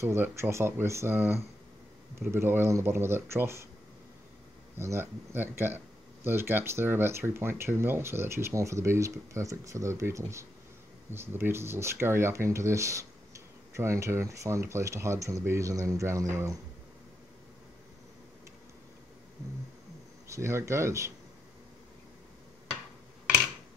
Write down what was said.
Fill that trough up with, put a bit of oil on the bottom of that trough, and that gap, those gaps there are about 3.2 mil, so they're too small for the bees, but perfect for the beetles. So the beetles will scurry up into this, trying to find a place to hide from the bees, and then drown in the oil. See how it goes.